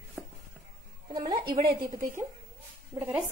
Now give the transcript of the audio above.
നമ്മൾ ഇവിടെ എത്തിയപ്പോഴത്തേക്കും ഇവിടെ വരെ.